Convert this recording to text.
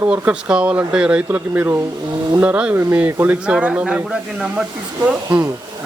Workers కావాలంటే రైతులకి మీరు ఉన్నారా? మీ కొలీగ్స్ ఎవరన్నా? నా కూడా నంబర్ తీసుకో.